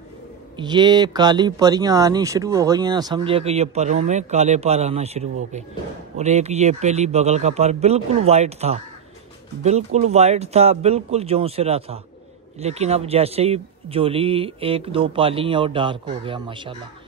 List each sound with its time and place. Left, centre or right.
0.6 s speech: centre